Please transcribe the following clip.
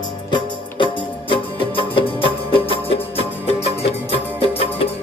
(no speech)